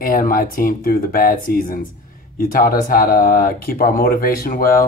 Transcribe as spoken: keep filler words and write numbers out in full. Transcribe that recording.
And my team through the bad seasons. You taught us how to keep our motivation well.